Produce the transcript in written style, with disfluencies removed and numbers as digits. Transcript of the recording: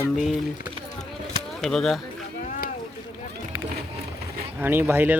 बोंबील हे बघा. आणि भाईले.